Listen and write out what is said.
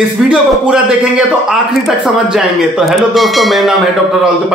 इस वीडियो को पूरा देखेंगे तो आखिरी तक समझ जाएंगे। तो हेलो दोस्तों, मेरा नाम है डॉक्टर राहुल।